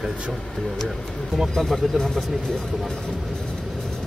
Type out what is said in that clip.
شرطي وغيره. ما بطلبك بدرهم بس مثلي اخته.